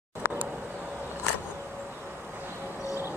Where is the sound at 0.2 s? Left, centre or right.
Right.